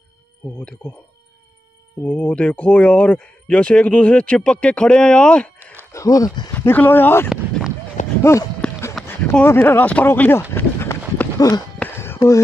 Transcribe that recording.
वो देखो, वो देखो यार, जैसे एक दूसरे से चिपक के खड़े हैं यार। निकलो यार, वो मेरा रास्ता रोक लिया।